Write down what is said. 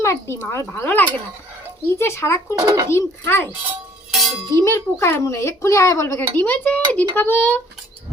আর ডিম আমার ভালো লাগে না। কি যে সারাক্ষণ শুধু ডিম খায়, ডিমের পোকার মনে হয়। এক্ষুনি আয় বলবে ডিম আছে, ডিম খাবো।